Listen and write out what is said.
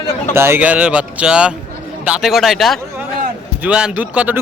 টাইগারের বাচ্চা। দাঁতে কটা এটা? জুয়ান। দুধ কতটুকু?